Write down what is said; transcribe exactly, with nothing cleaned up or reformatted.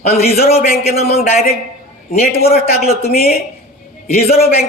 आणि रिझर्व्ह बँकेनं मग डायरेक्ट नेटवरच टाकलं. तुम्ही रिझर्व्ह बँक.